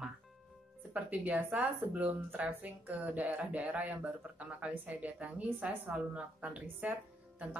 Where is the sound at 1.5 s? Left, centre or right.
Right.